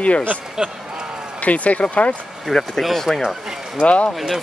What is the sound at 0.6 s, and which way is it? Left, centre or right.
Speech, centre.